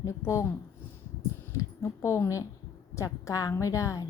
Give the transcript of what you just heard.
นิ้วโป้ง เนี่ยจับกลางไม่ได้